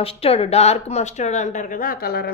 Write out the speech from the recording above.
Mustard, dark mustard అంటారు కదా, ఆ కలర్.